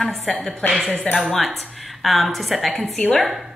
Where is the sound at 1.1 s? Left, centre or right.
Left.